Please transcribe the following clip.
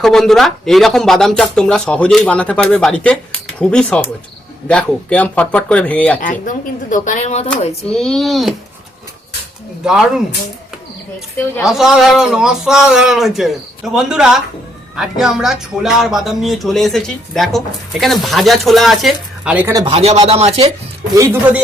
দেখো বন্ধুরা, এইরকম বাদাম চাপ তোমরা সহজেই বানাতে পারবে বাড়িতে, খুবই সহজ। দেখো কিরম ফটফট করে ভেঙে যাচ্ছে। একদম কিন্তু দোকানের মতো হয়েছে। দারুণ, দেখতেও যেমন অসাধারণ অসাধারণ হয়েছে। তো বন্ধুরা, আজকে আমরা ছোলা আর বাদাম নিয়ে চলে এসেছি। দেখো এখানে ভাজা ছোলা আছে আর এখানে ভাজা বাদাম আছে। এই দুটো দিয়ে।